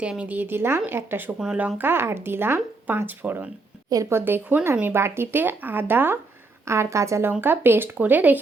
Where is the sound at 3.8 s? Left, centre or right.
Right.